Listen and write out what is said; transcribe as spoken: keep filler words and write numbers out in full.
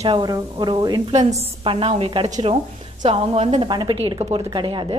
ஒரு ஒரு இன்ஃப்ளூயன்ஸ் பண்ணால் அவங்களுக்கு கிடச்சிரும். ஸோ அவங்க வந்து அந்த பணப்பெட்டி எடுக்க போகிறது கிடையாது.